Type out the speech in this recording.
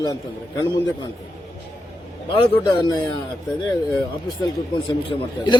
ಅಂತಂದ್ರೆ ಕಣ್ಣು ಮುಂದೆ ಕಾಣ್ತದೆ. ಬಹಳ ದೊಡ್ಡ ಅನ್ಯಾಯ ಆಗ್ತಾ ಇದೆ. ಆಫೀಸ್ನಲ್ಲಿ ಕೂತ್ಕೊಂಡು ಸಮೀಕ್ಷೆ ಮಾಡ್ತಾ ಇದ್ದಾರೆ.